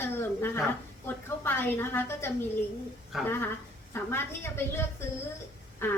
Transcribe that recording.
ติมนะคะ ครับ กดเข้าไปนะคะก็จะมีลิงก์ ครับ นะคะ สามารถที่จะไปเลือกซื้อ